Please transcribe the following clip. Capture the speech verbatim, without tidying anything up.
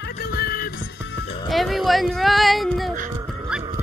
Everyone run!